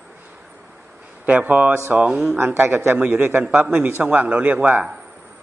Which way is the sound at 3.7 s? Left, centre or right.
Right.